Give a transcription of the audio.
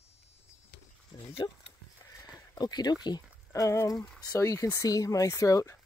There we go. Okie dokie. So you can see my throat.